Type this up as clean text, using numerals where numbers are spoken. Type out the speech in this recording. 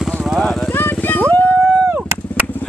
All right. Woo!